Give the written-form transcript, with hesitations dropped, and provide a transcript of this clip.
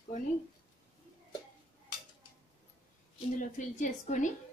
ఇందులో ఫిల్ చేసుకొని.